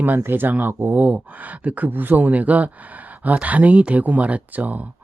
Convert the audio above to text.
대장하고. 근데 그 무서운 애가 단행이 되고 말았죠.